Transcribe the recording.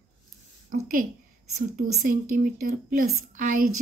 Okay, so 2 centimeter plus Ij.